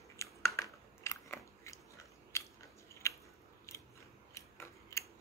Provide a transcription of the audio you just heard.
(no speech)